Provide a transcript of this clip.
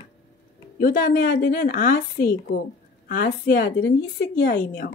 요담의 아들은 아하스이고 아하스의 아들은 히스기야이며.